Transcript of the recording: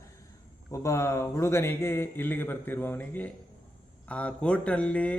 ಒಬ್ಬ ಹುಡುಗನಿಗೆ, ಇಲ್ಲಿಗೆ ಬರ್ತಿರುವವನಿಗೆ ಆ ಕೋರ್ಟಲ್ಲಿ.